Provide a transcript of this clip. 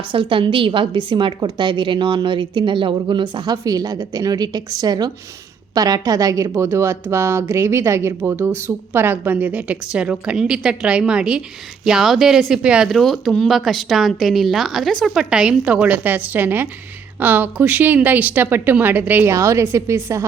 Parcel ತಂದು ಇವಾಗ ಬಿಸಿ ಮಾಡಿಕೊಡ್ತಾ ಇದ್ದೀರೇನೋ ಅನ್ನೋ ರೀತಿನಲ್ಲಿ ಅವ್ರಿಗೂ ಸಹ ಫೀಲ್ ಆಗುತ್ತೆ. ನೋಡಿ, ಟೆಕ್ಸ್ಚರು ಪರಾಠದಾಗಿರ್ಬೋದು ಅಥವಾ ಗ್ರೇವಿದಾಗಿರ್ಬೋದು ಸೂಪರಾಗಿ ಬಂದಿದೆ ಟೆಕ್ಸ್ಚರು. ಖಂಡಿತ ಟ್ರೈ ಮಾಡಿ. ಯಾವುದೇ ರೆಸಿಪಿ ಆದರೂ ತುಂಬ ಕಷ್ಟ ಅಂತೇನಿಲ್ಲ, ಆದರೆ ಸ್ವಲ್ಪ ಟೈಮ್ ತೊಗೊಳುತ್ತೆ ಅಷ್ಟೇ. ಖುಷಿಯಿಂದ ಇಷ್ಟಪಟ್ಟು ಮಾಡಿದ್ರೆ ಯಾವ ರೆಸಿಪಿ ಸಹ.